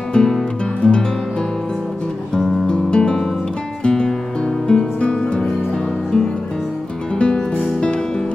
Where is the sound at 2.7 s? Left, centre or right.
Centre.